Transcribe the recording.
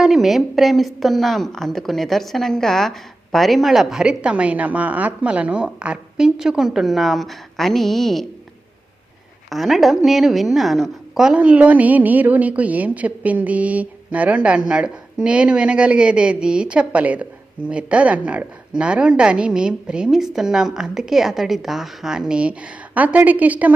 మేం ప్రేమిస్తున్నాం, అందుకు నిదర్శనంగా పరిమళ భరితమైన మా ఆత్మలను అర్పించుకుంటున్నాం అని అనడం నేను విన్నాను. కొలంలోని నీరు నీకు ఏం చెప్పింది? నరోండా అంటున్నాడు. నేను వినగలిగేదేది చెప్పలేదు. మిర్దాద్ అంటున్నాడు. నరోండాని మేం ప్రేమిస్తున్నాం, అందుకే అతడి దాహాన్ని అతడికి ఇష్టమైన